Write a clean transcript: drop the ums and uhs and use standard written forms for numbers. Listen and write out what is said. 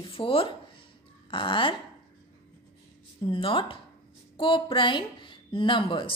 4 are not coprime numbers.